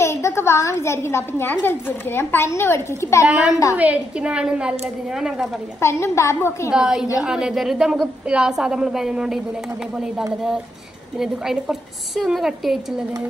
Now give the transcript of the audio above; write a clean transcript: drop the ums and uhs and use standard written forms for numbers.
ഇതൊക്കെ വാങ്ങാൻ വിചാരിക്കില്ല. അപ്പൊ ഞാൻ ചിലപ്പോൾ മേടിക്കില്ല, ഞാൻ പെന്ന് മേടിക്കും. എനിക്ക് പെണ്ണുണ്ടാ മേടിക്കുന്നതാണ് നല്ലത്. ഞാൻ എന്താ പറയാ, പെന്നും ബാമ്പും ഒക്കെ. ഇത് അനദർ, ഇത് നമുക്ക് സാധാ നമ്മൾ പെന്നോണ്ട് ഇതില്ലേ അതേപോലെ ഇതാണത്. പിന്നെ ഇത് അതിന് കുറച്ചൊന്ന് കട്ടിയായിട്ടുള്ളത്.